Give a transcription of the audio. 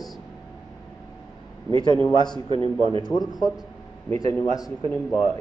می‌تونیم وصل کنیم با network خود، می‌تونیم وصل کنیم با.